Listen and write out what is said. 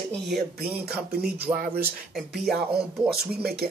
Sitting here being company drivers and be our own boss. We making